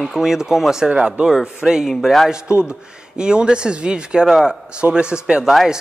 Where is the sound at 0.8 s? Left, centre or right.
Right.